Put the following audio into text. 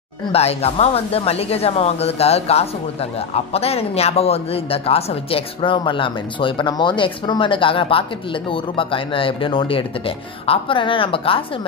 நண்பா, எங்கள் அம்மா வந்து மல்லிகை ஜாமான் வாங்குறதுக்காக காசு கொடுத்தாங்க. அப்போ தான் எனக்கு ஞாபகம் வந்து இந்த காசை வச்சு எக்ஸ்பெரிமெண்ட் பண்ணலாமேன்னு. ஸோ இப்போ நம்ம வந்து எக்ஸ்பெரிமெண்ட்டுக்காக பாக்கெட்லேருந்து 1 ரூபாய் காயினை எப்படியோ நோண்டி எடுத்துட்டேன். அப்புறம் என்ன, நம்ம காசு